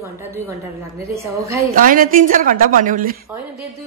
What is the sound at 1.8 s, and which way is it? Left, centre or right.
A woman's voice, right.